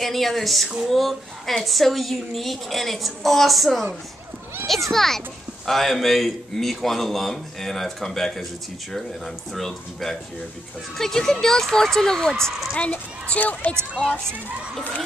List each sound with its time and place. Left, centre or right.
0.0 s a woman's voice: centre
4.9 s a woman's voice: centre
12.7 s a child's voice: left